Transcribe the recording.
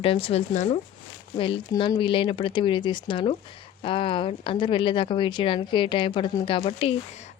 Times వెళ్తున్నాను. వీలైనప్పుడైతే video తీస్తున్నాను. అందరు వెళ్ళేదాకా వెయిట్ చేయడానికి టైం పడుతుంది కాబట్టి.